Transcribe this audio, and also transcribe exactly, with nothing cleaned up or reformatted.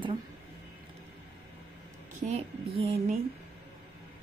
Que viene.